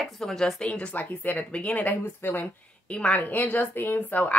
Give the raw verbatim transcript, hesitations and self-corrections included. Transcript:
Was feeling Justine, just like he said at the beginning that he was feeling Imani and Justine. So.